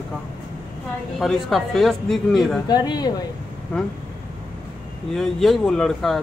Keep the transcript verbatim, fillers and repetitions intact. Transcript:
का पर इसका फेस दिख नहीं रहा। भिखारी है भाई। हम्म? ये यही वो लड़का है।